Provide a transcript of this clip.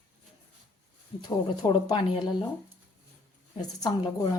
थोडं थोडं पाणी याला लावून याचा चांगला गोळा.